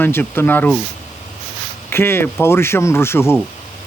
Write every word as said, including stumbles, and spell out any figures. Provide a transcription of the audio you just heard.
అని చెప్తున్నారు. ఖే పౌరుషం నృషు.